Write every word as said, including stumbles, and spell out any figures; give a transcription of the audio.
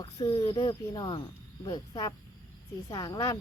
อกซื้อเด้อพี่น้อง เบิกทรัพย์สีสางล้าน